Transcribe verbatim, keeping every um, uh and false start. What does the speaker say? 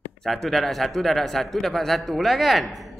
Satu darab satu darab satu dapat satu lah kan?